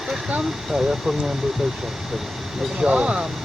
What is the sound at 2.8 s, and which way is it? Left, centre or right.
Speech, right.